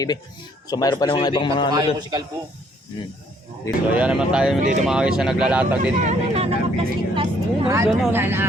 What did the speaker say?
So mayroon pa ng mga ibang mga ano doon. Si Kalpo. Dito, yan naman tayo dito mga guys na naglalatag dito. Naka-plastic-plastic. Ayun, doon, no?